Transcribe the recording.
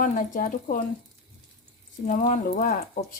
อนนะจ๊ะทุกคน cinnamon หรือว่าอบ